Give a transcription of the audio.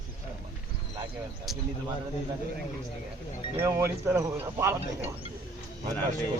మేము ఓడిస్తాము.